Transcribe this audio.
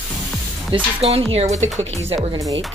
This is going here with the cookies that we're gonna make.